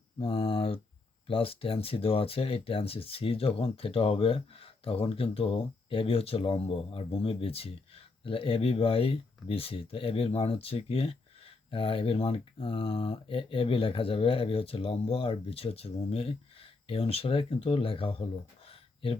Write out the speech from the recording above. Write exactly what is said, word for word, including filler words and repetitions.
Plus tan C দেওয়া আছে। এই tan C, C যখন থেটা হবে তখন কিন্তু এবি হচ্ছে লম্ব আর ভূমি বিসি, তাহলে AB by BC. তো এবির মান হচ্ছে কি, এবির মান এবি লেখা যাবে, এবি হচ্ছে লম্ব আর বিসি হচ্ছে ভূমি, এই অনুসারে কিন্তু লেখা হলো। এর।